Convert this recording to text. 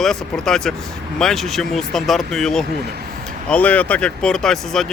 Колеса повертаються менше, ніж у стандартної лагуни. Але так як повертається задні.